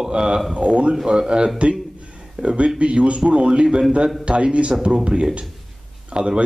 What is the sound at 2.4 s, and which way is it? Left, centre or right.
A man's voice, right.